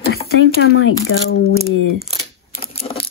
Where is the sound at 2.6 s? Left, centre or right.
Centre.